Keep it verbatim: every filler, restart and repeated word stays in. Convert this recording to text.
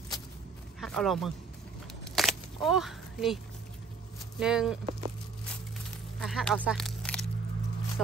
หักเอาลองมึง โอ้ นี่ หนึ่ง อ่ะหักเอาซะ